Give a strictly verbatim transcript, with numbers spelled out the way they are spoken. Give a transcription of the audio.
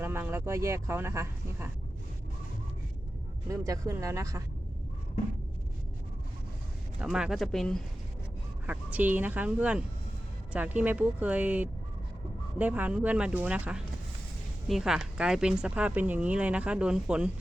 ระมังแล้วก็แยกเขานะคะ นี่ค่ะ เริ่มจะขึ้นแล้วนะคะ ต่อมาก็จะเป็น ผักชีนะคะเพื่อน จากที่แม่ปุ๊เคย ได้พาเพื่อนมาดูนะคะ นี่ค่ะ กลายเป็นสภาพเป็นอย่างนี้เลยนะคะ โดนฝน